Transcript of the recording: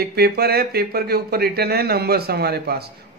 एक पेपर है, पेपर के ऊपर रिटर्न है नंबर्स हमारे पास।